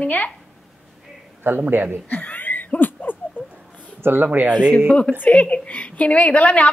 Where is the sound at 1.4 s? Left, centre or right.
Right.